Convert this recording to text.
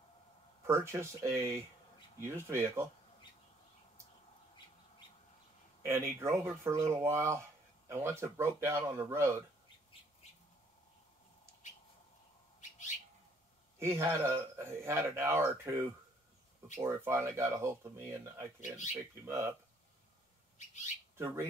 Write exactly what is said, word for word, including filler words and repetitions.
Purchase a used vehicle, and he drove it for a little while, and once it broke down on the road, he had a had an hour or two before he finally got a hold of me, and I came and picked him up to read.